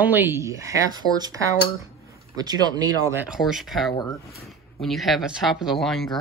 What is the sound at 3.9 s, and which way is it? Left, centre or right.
Speech, centre.